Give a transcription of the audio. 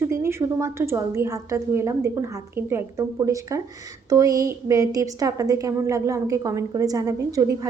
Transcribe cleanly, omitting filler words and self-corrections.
দিনই শুধুমাত্র জল দিয়ে হাতটা ধুয়ে এলাম। দেখুন হাত কিন্তু একদম পরিষ্কার। তো এই টিপসটা আপনাদের কেমন লাগলো আমাকে কমেন্ট করে জানাবেন। যদি ভালো।